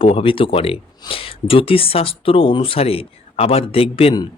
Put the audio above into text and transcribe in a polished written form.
প্রভাবিত করে। জ্যোতিষশাস্ত্র অনুসারে আবার দেখবেন।